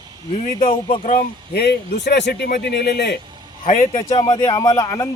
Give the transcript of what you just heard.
विविध उपक्रम हे दुसऱ्या सिटीमध्ये नेलेले आहे. त्याच्यामध्ये आम्हाला आनंद.